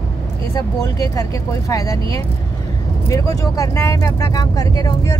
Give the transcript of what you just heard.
ये सब बोल के करके कोई फ़ायदा नहीं है। मेरे को जो करना है मैं अपना काम करके रहूँगी। और